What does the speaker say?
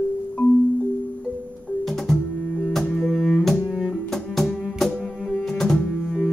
(no speech)